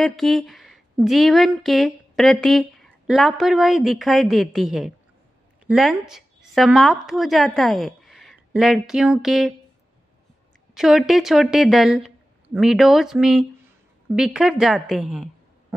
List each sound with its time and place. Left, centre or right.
0.0 s speech: centre
10.7 s a woman's voice: centre